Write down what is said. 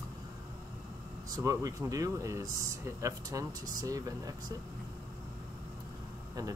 So what we can do is hit F10 to save and exit. And